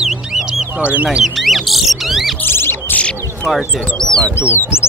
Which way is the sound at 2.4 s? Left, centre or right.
Left.